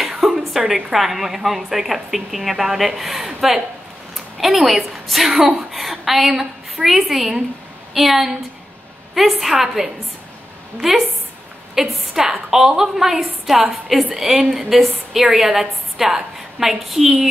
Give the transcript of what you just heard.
I almost started crying on my way home because I kept thinking about it. But anyways, so I'm freezing and this happens. It's stuck. All of my stuff is in this area that's stuck. My keys,